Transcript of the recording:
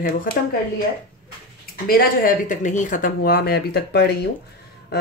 है वो ख़त्म कर लिया है। मेरा जो है अभी तक नहीं ख़त्म हुआ, मैं अभी तक पढ़ रही हूँ।